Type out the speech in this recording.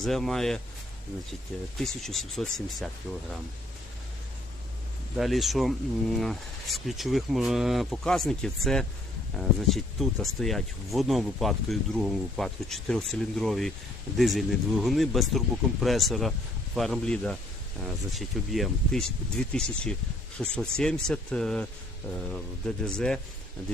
Має, значить, 1770 кг. Далі, що з ключових показників, це значить, тут стоять в одному випадку і в другому випадку чотирьохциліндрові дизельні двигуни без турбокомпресора. Фармліда, значить, об'єм 2670, в ДДЗ.